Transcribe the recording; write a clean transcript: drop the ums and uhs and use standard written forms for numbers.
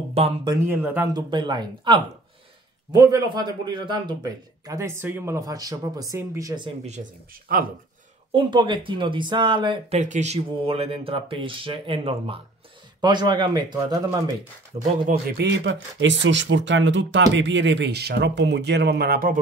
Bambiniello tanto bella in. Allora, voi ve lo fate pulire tanto bello. Adesso io me lo faccio proprio semplice, semplice, semplice. Allora, un pochettino di sale perché ci vuole dentro al pesce, è normale. Poi ci vado a mettere, guardate a me, un poco poco di pepe e sto sporcando tutta la pepiera di pesce. Troppo moglie mi ha proprio.